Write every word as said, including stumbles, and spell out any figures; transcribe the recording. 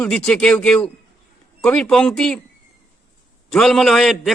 দিচ্ছে কেউ কেউ। কবির পংক্তি ঝলমলে হয়ে।